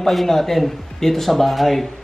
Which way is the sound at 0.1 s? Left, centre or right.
Centre.